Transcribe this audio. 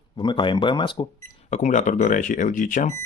Вмикаємо BMS-ку. Акумулятор, до речі, LG Chem.